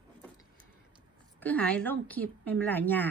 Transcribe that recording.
คือหายลงคลิปไม่มาหลายยาก